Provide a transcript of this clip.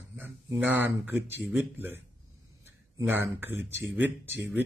นั้นงานคือชีวิตเลย งานคือชีวิตชีวิต